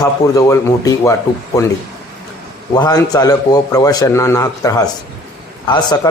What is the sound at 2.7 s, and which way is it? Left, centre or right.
A man's voice, centre.